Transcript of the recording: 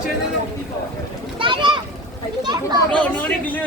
No, no need.